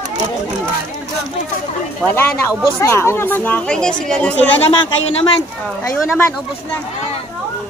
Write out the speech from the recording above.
Wala na, ubos na. Ubos na. Okay na sila O, sila naman, kayo naman. Kayo naman, ubos na.